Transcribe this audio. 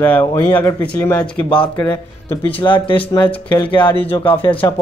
वहीं अगर पिछली मैच की बात करें तो पिछला टेस्ट मैच खेल के आ रही जो काफ़ी अच्छा।